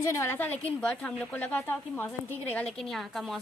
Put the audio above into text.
होने वाला था, लेकिन बट हम लोग को लगा था कि मौसम ठीक रहेगा, लेकिन यहाँ का मौसम।